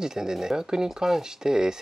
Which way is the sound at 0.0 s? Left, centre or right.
Centre.